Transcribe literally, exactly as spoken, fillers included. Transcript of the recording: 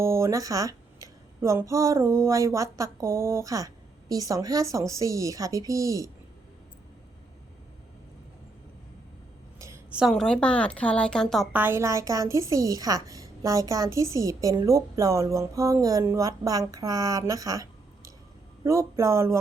นะคะ หลวงพ่อรวยวัดตะโกค่ะ ปีสองห้าสองสี่ค่ะพี่ๆสองร้อยบาทค่ะ รายการต่อไปรายการที่สี่ค่ะ รายการที่สี่เป็นรูปหล่อหลวงพ่อเงินวัดบางคลานนะคะ รูปหล่อหลวง